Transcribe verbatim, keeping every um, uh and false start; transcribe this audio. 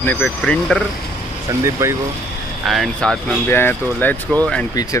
अपने को एक प्रिंटर संदीप भाई को, एंड साथ में हम भी आए हैं, तो let's go. And पीछे।